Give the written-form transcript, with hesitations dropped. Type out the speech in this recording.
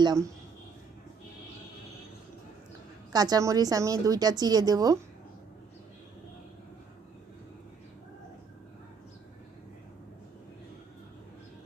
দিলাম। কাঁচামরিচ আমি দুইটা চিড়ে দেব।